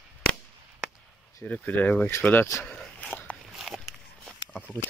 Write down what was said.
Ce repede au explodat. Am făcut.